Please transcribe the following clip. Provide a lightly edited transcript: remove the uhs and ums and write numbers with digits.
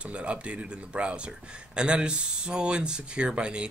that updated in the browser. And that is so insecure by nature.